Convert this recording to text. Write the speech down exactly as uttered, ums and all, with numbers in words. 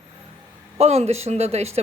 Onun dışında da işte.